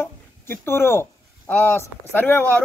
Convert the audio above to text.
Chittoor survey వారు.